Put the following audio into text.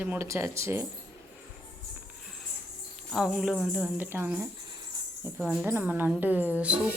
முடிச்சாச்சு. அவங்களும் வந்துட்டாங்க. இப்போ வந்து நம்ம நண்டு சூப்.